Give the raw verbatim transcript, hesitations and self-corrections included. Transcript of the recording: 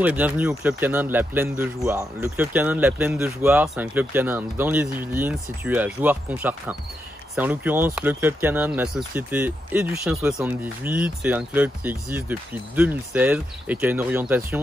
Et bienvenue au club canin de la Plaine de Jouarre. Le club canin de la Plaine de Jouarre, c'est un club canin dans les Yvelines situé à Jouarre-Pontchartrain. C'est en l'occurrence le club canin de ma société et du Chien soixante-dix-huit. C'est un club qui existe depuis deux mille seize et qui a une orientation